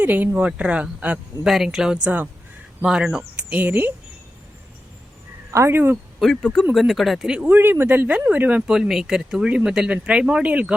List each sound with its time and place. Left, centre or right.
0.0 s speech: right
1.5 s speech: centre
3.5 s speech: right
5.5 s speech: right
6.3 s speech: centre
7.4 s speech: right
8.7 s speech: centre